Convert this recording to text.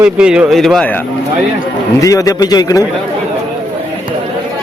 ഇപ്പൊ 20 എന്ത് ചോദ്യം ചോദിക്കണ്?